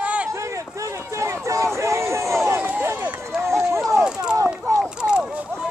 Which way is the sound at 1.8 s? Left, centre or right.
Right.